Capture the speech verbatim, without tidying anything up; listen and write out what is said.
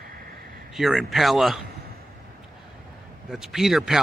Here in Pella. That's Peter Pella.